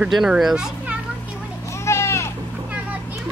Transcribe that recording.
Her dinner is.